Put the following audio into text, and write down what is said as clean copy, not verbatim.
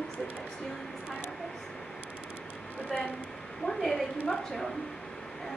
They kept stealing his pineapples. But then one day they came up to him.